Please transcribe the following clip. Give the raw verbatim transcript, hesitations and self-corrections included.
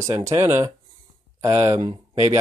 Santana, um, maybe